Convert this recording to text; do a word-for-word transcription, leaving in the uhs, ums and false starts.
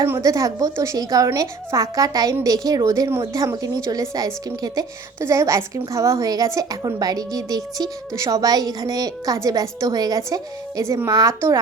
মধ্যে থাকবো। তো সেই কারণে ফাঁকা টাইম দেখে রোদের মধ্যে আমাকে নিয়ে চলে এসেছে আইসক্রিম খেতে। তো যাই হোক, আইসক্রিম খাওয়া হয়ে গেছে। এখন বাড়ি গিয়ে দেখছি তো সবাই এখানে কাজে ব্যস্ত হয়ে গেছে। এই যে মা তো।